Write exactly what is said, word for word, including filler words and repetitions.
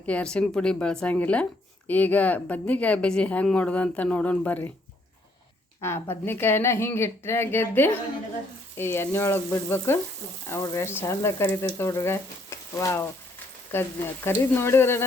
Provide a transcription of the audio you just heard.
ಅರ್ಶಿನ ಪುಡಿ ಬಳಸಂಗಿಲ್ಲ. ಈಗ ಬದ್ನಿಕಾಯಿ ಬಜ್ಜಿ ಹೆಂಗೆ ಮಾಡೋದು ಅಂತ ನೋಡೋಣ ಬರ್ರಿ. ಹಾಂ, ಬದ್ನಿಕಾಯಿನ ಹಿಂಗೆ ಹಿಟ್ನಾಗ ಗೆದ್ದಿ ಈ ಎಣ್ಣೆ ಒಳಗೆ ಬಿಡ್ಬೇಕು. ಅವ್ರು ಎಷ್ಟು ಚಂದ ಕರಿತೈತೆ ಹುಡುಗ. ವಾವ್, ಕದ್ ಕರಿದು ನೋಡಿದ್ರೆ.